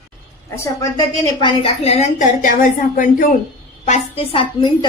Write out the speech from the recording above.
अशा पद्धतीने पाणी टाकल्यानंतर त्यावर झाकण ठेवून 5 ते 7 मिनिटं.